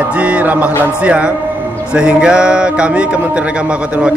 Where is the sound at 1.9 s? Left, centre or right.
Centre.